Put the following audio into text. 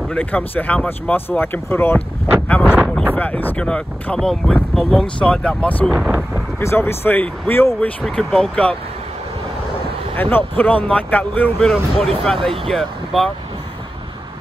When it comes to how much muscle I can put on, how much body fat is gonna come on with alongside that muscle. Because obviously we all wish we could bulk up and not put on like that little bit of body fat that you get, but